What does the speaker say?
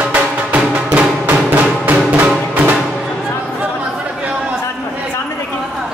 सामने देखिए।